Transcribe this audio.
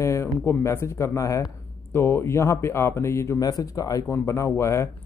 उनको मैसेज करना है तो यहाँ पे आपने ये जो मैसेज का आइकॉन बना हुआ है।